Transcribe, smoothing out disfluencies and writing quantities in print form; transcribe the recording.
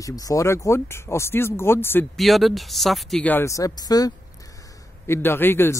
Im Vordergrund. Aus diesem Grund sind Birnen saftiger als Äpfel, in der Regel.